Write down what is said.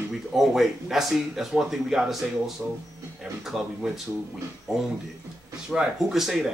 Oh wait, that's one thing we gotta say also. Every club we went to, we owned it. That's right. Who could say that?